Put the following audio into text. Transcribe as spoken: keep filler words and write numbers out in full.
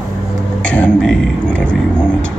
Can be whatever you want it to.